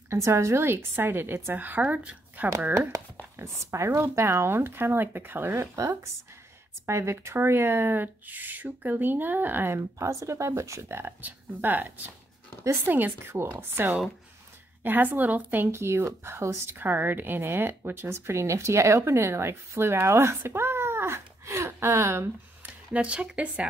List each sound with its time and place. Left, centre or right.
0.1 s speech: right
2.7 s speech: right
6.9 s speech: right
9.8 s speech: right
22.6 s speech: centre